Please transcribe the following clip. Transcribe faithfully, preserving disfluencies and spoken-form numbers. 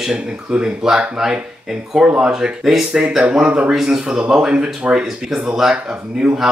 Including Black Knight and CoreLogic. They state that one of the reasons for the low inventory is because of the lack of new housing.